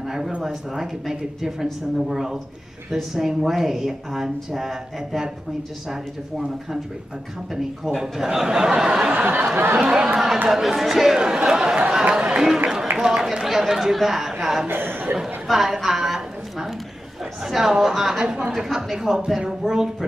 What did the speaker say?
And I realized that I could make a difference in the world the same way, and at that point decided to form a company called we need one of those too. We'll all get together and do that. But that's money. So I formed a company called Better World.